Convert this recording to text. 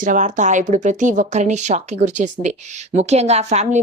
వార్త ఇప్పుడు ప్రతి ఒక్కరిని షాక్ కి గురిచేసింది. ముఖ్యంగా ఫ్యామిలీ.